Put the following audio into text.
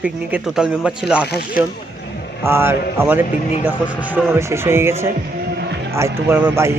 পিকনিকের total member ছিল 28 জন। আর আমাদের পিকনিক এখন সুষ্ঠুভাবে শেষ হয়ে গেছে। আর একটু পর আমরা বাড়ি।